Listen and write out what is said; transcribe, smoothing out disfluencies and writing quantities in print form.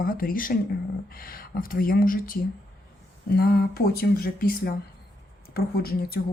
Багато рішень в твоєму житті. На потім, вже після проходження цього.